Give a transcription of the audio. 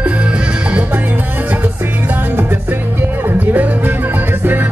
Lo bailan chicos y grandes, ya se quieren divertir. Este